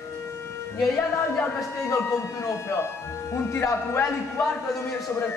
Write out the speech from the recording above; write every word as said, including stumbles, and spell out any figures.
I allà Dalt hi ha el castell del comte Onofre, un tirà cruel i covard que domina sobre.